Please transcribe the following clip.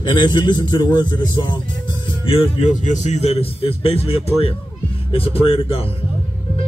And as you listen to the words of this song, you'll see that it's basically a prayer. It's a prayer to God.